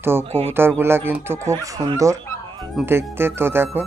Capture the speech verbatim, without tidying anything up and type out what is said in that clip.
তো কবুতরগুলা কিন্তু খুব সুন্দর দেখতে। তো দেখো।